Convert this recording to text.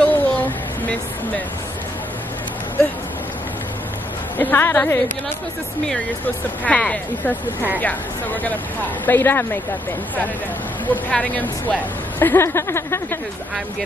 A little miss. It's hot out here. You're not supposed to smear, you're supposed to pat it in. You're supposed to pat. Yeah, so we're gonna pat. But you don't have makeup in. So. Pat it in. We're patting in sweat. Because I'm getting